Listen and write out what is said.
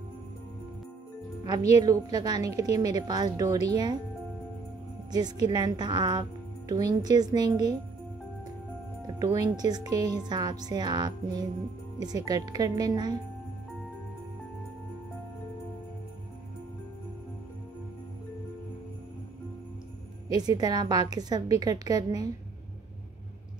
अब ये लूप लगाने के लिए मेरे पास डोरी है जिसकी लेंथ आप 2 इंचेस लेंगे। तो 2 इंचेस के हिसाब से आपने इसे कट कर लेना है। इसी तरह बाकी सब भी कट कर लें।